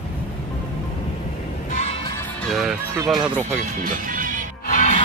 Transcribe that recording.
예, 출발하도록 하겠습니다.